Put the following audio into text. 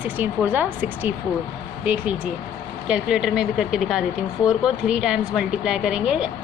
16 4 ज़ा 64। देख लीजिए, कैलकुलेटर में भी करके दिखा देती हूँ। 4 को 3 टाइम्स मल्टीप्लाई करेंगे।